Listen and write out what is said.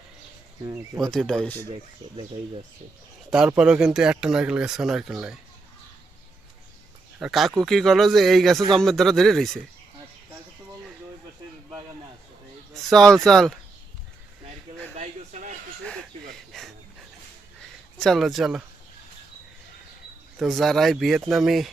হ্যাঁ, প্রতিটাই। দেখাই যাচ্ছে। তারপরেও কিন্তু একটা নারকেল গাছে নারকেল নাই। আর কাকু কি করলো যে এই গাছে জন্মের দ্বারা ধরে রয়েছে। চল চল। নারকেলের বাইক ছাড়া আর কিছুই দেখতে পারতেছি না। চলো চলো। তো যারাই ভিয়েতনামি।